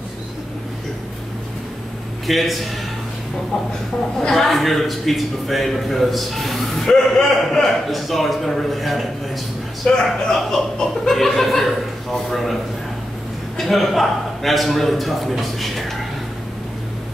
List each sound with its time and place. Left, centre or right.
2.2 s a man's voice: centre
4.3 s a man's voice: centre
9.8 s speech: left
10.2 s a man's voice: centre
13.6 s a man's voice: centre